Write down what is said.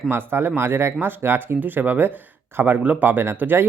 মাস, তাহলে মাঝের এক মাস গাছ কিন্তু সেভাবে খাবারগুলো পাবে না। তো যাই।